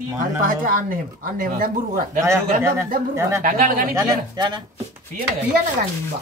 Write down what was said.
හරි පහච අන්න එහෙම. අන්න එහෙම. දැන් බුරු කරන්න. දැන් බුරු කරන්න. දැන් බුරු කරන්න. ටක් ගාලා ගනි පියන. යන්න. පියන ගනි. පියන ගන්න උඹ.